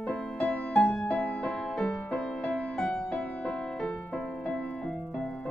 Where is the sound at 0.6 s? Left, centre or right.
Left.